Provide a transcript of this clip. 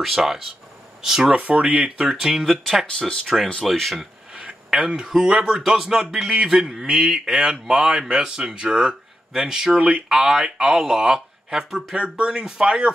Size. Surah 48:13, the Texas translation. And whoever does not believe in me and my messenger, then surely I, Allah, have prepared burning fire.